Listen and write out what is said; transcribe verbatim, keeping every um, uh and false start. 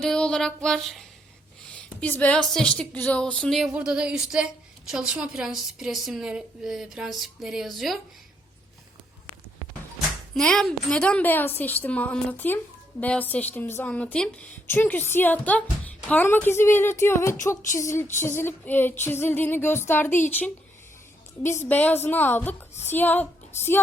Olarak var. Biz beyaz seçtik güzel olsun diye. Burada da üstte çalışma prensip, resimleri, e, prensipleri yazıyor. Ne, neden beyaz seçtiğimi anlatayım. Beyaz seçtiğimizi anlatayım. Çünkü siyahta parmak izi belirtiyor ve çok çizil, çizilip e, çizildiğini gösterdiği için biz beyazını aldık. Siyah siyah.